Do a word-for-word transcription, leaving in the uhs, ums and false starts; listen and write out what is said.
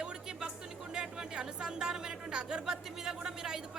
దేవుడికి భక్తునికి ఉండేటువంటి అనుసంధానమైనటువంటి అగరబత్తి మీద కూడా మీరు ఐదు.